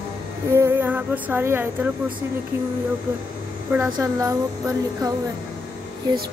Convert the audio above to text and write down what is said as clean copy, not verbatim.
ये यहाँ पर सारी आयतल कुर्सी लिखी हुई है, ऊपर बड़ा सा अल्लाह अकबर लिखा हुआ है। ये।